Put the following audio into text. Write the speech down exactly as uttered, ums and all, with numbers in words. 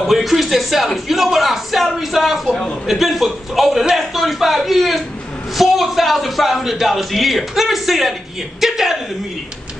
We increase their salaries. You know what our salaries are for? It's been for, for over the last thirty-five years, four thousand five hundred dollars a year. Let me say that again. Get that in the media.